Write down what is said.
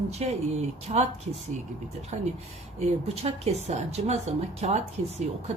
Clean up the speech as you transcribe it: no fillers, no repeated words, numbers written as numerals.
İnce kağıt kesiği gibidir. Hani bıçak kesse acımaz ama kağıt kesiği o kadar.